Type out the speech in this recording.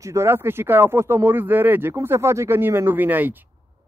Citorească și care au fost omorâți de rege. Cum se face că nimeni nu vine aici?